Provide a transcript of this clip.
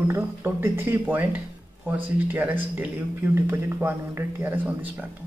Withdraw 23.46 TRX daily if you deposit 100 TRX on this platform.